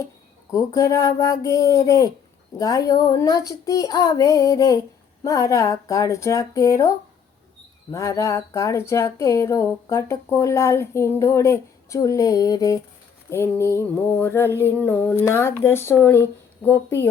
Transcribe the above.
ઘૂઘરા વાગે રે, ગાયો નાચતી આવે રે. મારા કાળજા કેરો, મારા કાળજા કેરો કટકો લાલ હિંડોળે ઝૂલે રે. એની મોરલીનો નાદ સુણી ગોપીઓ.